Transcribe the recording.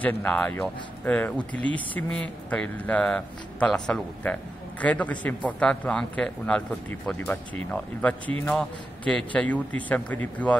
Gennaio, utilissimi per la salute. Credo che sia importante anche un altro tipo di vaccino, il vaccino che ci aiuti sempre di più a